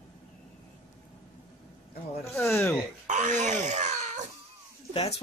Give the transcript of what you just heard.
Oh, that is sick. Ew. That's